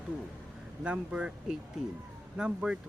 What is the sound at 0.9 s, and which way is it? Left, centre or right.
Speech, centre.